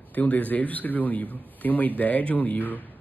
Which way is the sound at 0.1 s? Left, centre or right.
Left.